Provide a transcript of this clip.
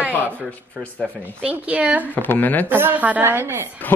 Pot for Stephanie. Thank you. Couple minutes. Of hot dogs.